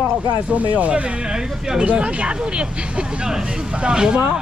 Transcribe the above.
我刚才说没有了，对不对？有吗？